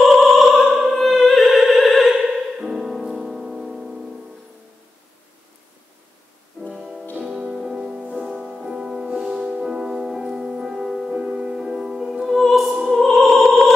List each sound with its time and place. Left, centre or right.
0.0 s opera: centre
2.6 s music: centre
6.7 s music: centre